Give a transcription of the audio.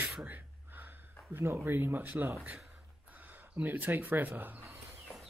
Through with not really much luck. I mean, it would take forever.